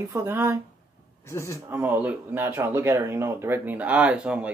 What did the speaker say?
You fucking high? I'm all look, not trying to look at her, you know, directly in the eye. So I'm like,